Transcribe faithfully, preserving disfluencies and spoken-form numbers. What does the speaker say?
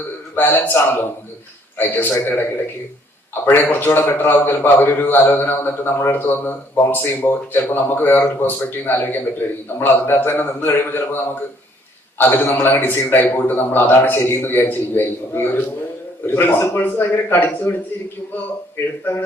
ഒരു ബാലൻസ് ആണല്ലോ നമുക്ക് റൈറ്റേഴ്സായിട്ട് ഇടയ്ക്കിടയ്ക്ക്. അപ്പോഴേ കുറച്ചുകൂടെ ബെറ്റർ ആവും. ചിലപ്പോൾ അവരൊരു ആലോചന വന്നിട്ട് നമ്മുടെ അടുത്ത് വന്ന് ബൗൺസ് ചെയ്യുമ്പോൾ ചിലപ്പോൾ നമുക്ക് വേറൊരു പെർസ്പെക്റ്റീവ് ആലോചിക്കാൻ പറ്റുമായിരിക്കും. നമ്മൾ അതിന്റെ അകത്ത് തന്നെ നിന്ന് കഴിയുമ്പോൾ ചിലപ്പോൾ നമുക്ക് അതിൽ നമ്മളങ്ങ് ഡിസീവ്ഡ് ആയി പോയിട്ട് നമ്മൾ അതാണ് ശരിയെന്ന് വിചാരിച്ചിരിക്കുമായിരിക്കും. അപ്പൊ ഈ ഒരു ഒരു പ്രിൻസിപ്പിൾസ് ഭയങ്കര കടിച്ചു പിടിച്ചിരിക്കുമ്പോ എഴുത്തങ്ങനെ.